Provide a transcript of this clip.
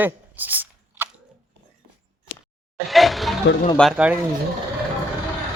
થોડું ઘણું બહાર કાઢી દીધું છે.